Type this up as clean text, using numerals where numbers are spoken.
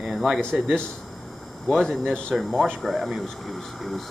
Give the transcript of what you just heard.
And like I said, this wasn't necessarily marsh grass. I mean, it was.